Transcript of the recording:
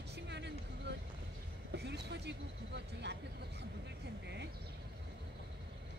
치면은 그거 귤 터지고 그거 저기 앞에 그거 다 묻을 텐데.